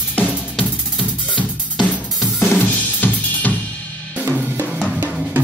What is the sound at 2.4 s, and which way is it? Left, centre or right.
Drum kit, left.